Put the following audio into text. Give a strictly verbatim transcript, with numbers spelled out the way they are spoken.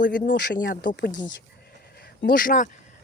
Відношення до подій. Можна.